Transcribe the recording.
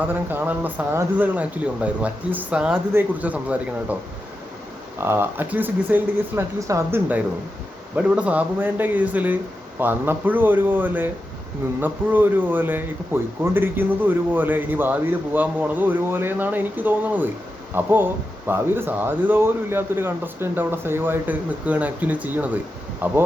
സാധനം കാണാനുള്ള സാധ്യതകൾ ആക്ച്വലി ഉണ്ടായിരുന്നു. അറ്റ്ലീസ്റ്റ് സാധ്യതയെക്കുറിച്ച് സംസാരിക്കണം കേട്ടോ. അറ്റ്ലീസ്റ്റ് ഗിസൈലിന്റെ കേസിൽ അറ്റ്ലീസ്റ്റ് അതുണ്ടായിരുന്നു. ബട്ട് ഇവിടെ സാബുമാന്റെ കേസിൽ വന്നപ്പോഴും ഒരുപോലെ, നിന്നപ്പോഴും ഒരുപോലെ, ഇപ്പോൾ പോയിക്കൊണ്ടിരിക്കുന്നതും ഒരുപോലെ, ഇനി ഭാവിയിൽ പോകാൻ പോണതും ഒരുപോലെ എന്നാണ് എനിക്ക് തോന്നുന്നത്. അപ്പോൾ ഭാവിയിൽ സാധ്യത പോലും ഇല്ലാത്തൊരു കണ്ടസ്റ്റന്റ് അവിടെ സേവായിട്ട് നിൽക്കുകയാണ് ആക്ച്വലി ചെയ്യണത്. അപ്പോൾ.